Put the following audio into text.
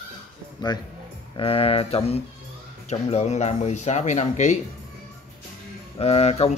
Đây, trọng lượng là 16,5 kg. Công.